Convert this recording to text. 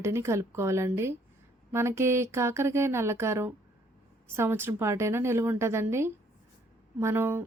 వాటిని కలుపుకోవాలండి. మనకి కాకరకాయ నల్లకారం సంవత్సరం పాటైనా నిలువ ఉంటుందండి. మనం.